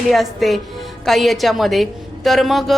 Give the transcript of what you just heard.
असते काही याच्यामध्ये, तर मग.